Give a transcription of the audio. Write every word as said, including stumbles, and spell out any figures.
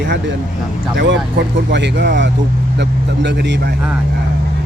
ห้าเดือน ครับจำ แต่ว่า ไม่ได้ คนคนก่อเหตุก็ถูกดำเนินคดีไป อ่า อ่า